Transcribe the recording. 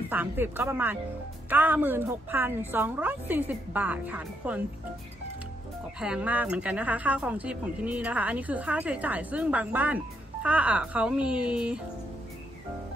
30 ก็ประมาณ 96,240 บาทค่ะทุกคน ก็แพงมากเหมือนกันนะคะ ค่าครองชีพของที่นี่นะคะ อันนี้คือค่าใช้จ่ายซึ่งบางบ้าน ถ้าเขามี